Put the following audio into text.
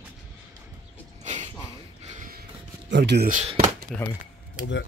Let me do this. Here, honey. Hold that.